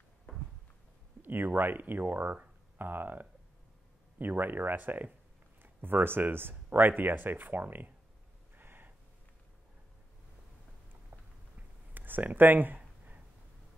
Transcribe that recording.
You write your essay versus write the essay for me. Same thing.